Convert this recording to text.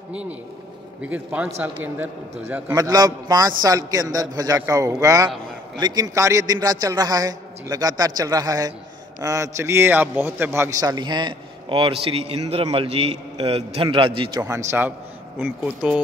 नहीं, विगत 5 साल के अंदर ध्वजा का मतलब 5 साल के अंदर ध्वजा का होगा, लेकिन कार्य दिन रात चल रहा है, लगातार चल रहा है। चलिए, आप बहुत भाग्यशाली हैं। और श्री इंद्रमल जी धनराज जी चौहान साहब, उनको तो